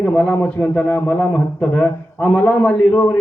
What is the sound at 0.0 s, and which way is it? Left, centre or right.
A man's voice, centre.